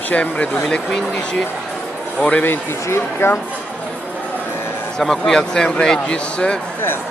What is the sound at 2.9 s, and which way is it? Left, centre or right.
Speech, left.